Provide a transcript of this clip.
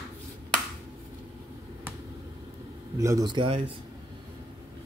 Love those guys.